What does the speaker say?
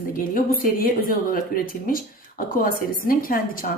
Geliyor. Bu seriye özel olarak üretilmiş Aqua serisinin kendi çantası.